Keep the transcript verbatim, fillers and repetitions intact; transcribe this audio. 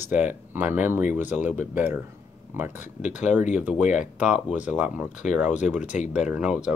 That my memory was a little bit better. My the clarity of the way I thought was a lot more clear. I was able to take better notes. I